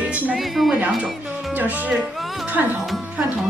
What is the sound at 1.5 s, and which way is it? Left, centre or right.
A woman's voice, right.